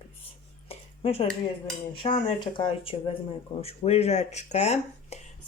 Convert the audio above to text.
Myślę, że jest wymieszane. Czekajcie, wezmę jakąś łyżeczkę.